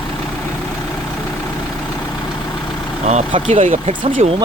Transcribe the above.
아, 바퀴가 이거 135.